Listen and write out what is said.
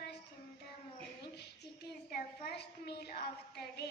First in the morning, it is the first meal of the day.